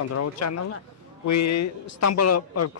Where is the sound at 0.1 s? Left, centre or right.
Left.